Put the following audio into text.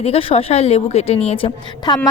এদিকে শসা আর লেবু কেটে নিয়েছে। ঠাম্মা।